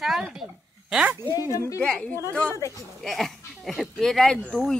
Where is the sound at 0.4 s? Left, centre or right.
Centre.